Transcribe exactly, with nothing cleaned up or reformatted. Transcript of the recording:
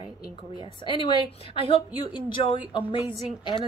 In Korea. So anyway, I hope you enjoy amazing energy.